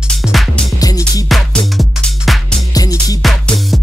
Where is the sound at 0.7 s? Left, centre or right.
Centre.